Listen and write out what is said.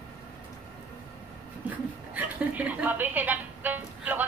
Mabisi na.